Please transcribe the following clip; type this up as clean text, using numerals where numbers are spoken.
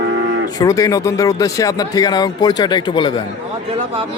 শুরুতেই নতুনদের উদ্দেশ্যে আপনার ঠিকানা এবং পরিচয়টা একটু বলে দেন। আমার জেলা পাবনা।